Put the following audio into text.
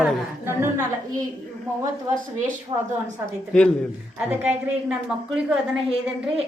ನನ್ನ ಈ 30 ವರ್ಷ ವೇಸ್ಟ್ ಹೋದು ಅನ್ಸತೈತ್ರಿ. ಇಲ್ಲ ಇಲ್ಲ. ಅದಕ್ಕಾಗಿ ಈಗ ನನ್ನ ಮಕ್ಕಳಿಗೂ ಅದನ್ನ ಹೇಳಿದೇನ್ರಿ.